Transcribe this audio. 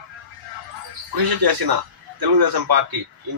కృషి చేసిన తెలుగుదేశం పార్టీ.